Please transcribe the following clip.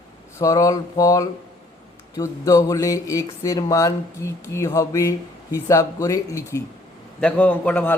সরল ফল 14 হলে এক্সের মান কি কি হবে হিসাব করে লিখি। দেখো অঙ্কটা ভালো।